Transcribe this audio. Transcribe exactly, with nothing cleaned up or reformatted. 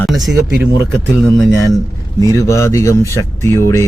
മാനസിക പിരിമുറുക്കത്തിൽ നിന്ന് ഞാൻ നിരുപാധികം ശക്തിയോടെ.